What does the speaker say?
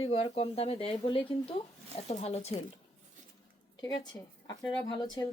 ঘর কম দামে দেয় বলে কিন্তু এত ভালো সেল, ঠিক আছে? আপনারা ভালো সেল।